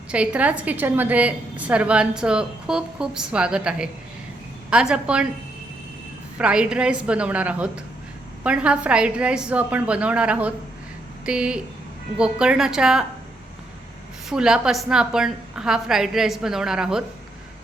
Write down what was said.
चैत्राज किचनमध्ये सर्वांचं खूप खूप स्वागत आहे. आज आपण फ्राईड राईस बनवणार आहोत, पण हा फ्राईड राईस जो आपण बनवणार आहोत ती गोकर्णाच्या फुलापासनं आपण हा फ्राईड राईस बनवणार आहोत.